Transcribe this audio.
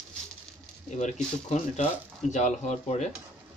এবারে কিছুক্ষণ এটা জাল হওয়ার পরে।